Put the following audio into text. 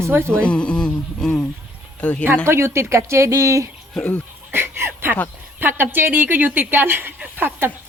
สวยสวย เออเห็นนะ ผักก็อยู่ติดกับเจดี เออ ผักกับเจดีก็อยู่ติดกัน ผักกับ